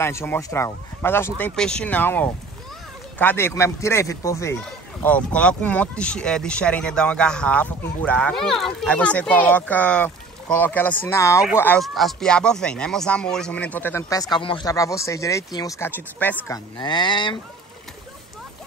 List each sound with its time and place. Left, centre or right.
0.0 s speech: centre